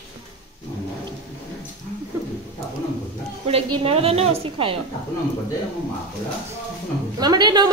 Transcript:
ଗୋଟେ ଗିନାରେ ଦେନେ ବସି ଖାଇବ। ମାମା ଟିକେ।